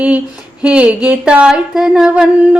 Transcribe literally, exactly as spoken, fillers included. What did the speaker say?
ಹೇಗೆ ತಾಯ್ತನವನ್ನು.